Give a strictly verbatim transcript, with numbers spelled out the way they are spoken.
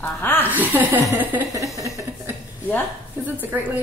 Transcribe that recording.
Aha! Yeah. Because it's a great way.